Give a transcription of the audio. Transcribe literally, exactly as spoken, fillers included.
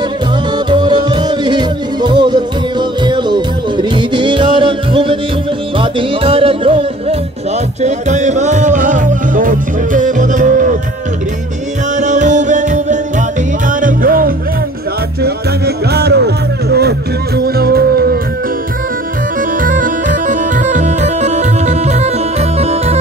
Zaboravi, voda siva bijelu, tri dinara lubeni, dva dinara grom, sačekaj mala, doći ćemo na vod. Tri dinara lubeni, dva dinara grom, sačekaj me garo, doći ću na vod.